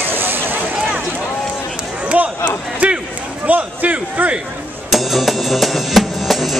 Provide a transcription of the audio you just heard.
1, 2, 1, 2, 3.